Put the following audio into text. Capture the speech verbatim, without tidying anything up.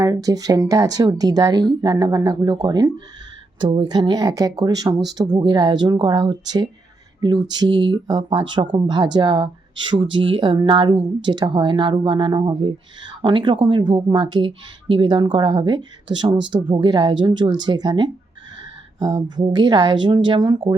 আর যে ফ্রেন্ডটা আছে ওর দিদারই রান্নাবান্নাগুলো করেন। তো এখানে এক এক করে সমস্ত ভোগের আয়োজন করা হচ্ছে। লুচি, পাঁচ রকম ভাজা, সুজি, নাড়ু যেটা হয় নাড়ু বানানো হবে, অনেক রকমের ভোগ মাকে নিবেদন করা হবে। তো সমস্ত ভোগের আয়োজন চলছে এখানে। ভোগের আয়োজন যেমন করে।